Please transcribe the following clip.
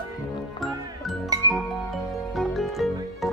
(no speech)